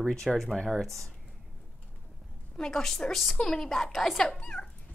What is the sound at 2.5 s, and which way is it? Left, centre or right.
A woman's voice, centre.